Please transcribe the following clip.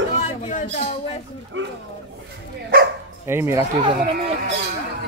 Ey, mira aquí.